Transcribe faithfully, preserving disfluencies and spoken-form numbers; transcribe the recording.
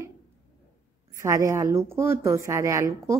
सारे आलू को। तो सारे आलू को।